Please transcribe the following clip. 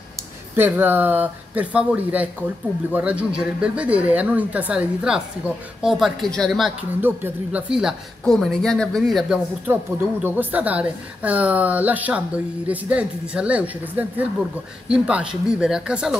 Per favorire, ecco, il pubblico a raggiungere il belvedere e a non intasare di traffico o parcheggiare macchine in doppia, tripla fila, come negli anni a venire abbiamo purtroppo dovuto constatare, lasciando i residenti di San Leucio, i residenti del borgo, in pace vivere a casa loro.